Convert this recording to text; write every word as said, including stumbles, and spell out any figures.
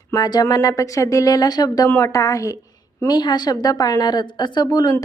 माझ्या मनापेक्षा दिलेला शब्द मोठा आहे. मी हा शब्द पाळणारच. असं बोलून.